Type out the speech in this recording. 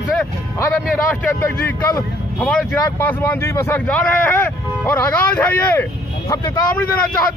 से आदरणीय राष्ट्रीय अध्यक्ष जी कल हमारे चिराग पासवान जी मशरक जा रहे हैं और आगाज है ये। हम चेतावनी देना चाहते।